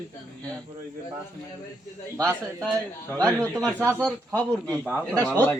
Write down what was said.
বাসে তাই ভাই, তোমার চাচার খবর কি? এটা সত্যি।